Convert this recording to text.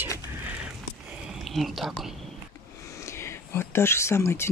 Вот так. Вот та же самая.